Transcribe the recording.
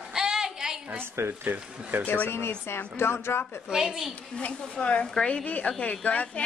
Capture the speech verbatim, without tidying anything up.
That's food too. Okay, what do you need, Sam? Don't drop it, please. Gravy. I'm thankful for gravy. Okay, go ahead.